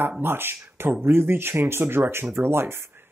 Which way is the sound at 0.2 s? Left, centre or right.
Right.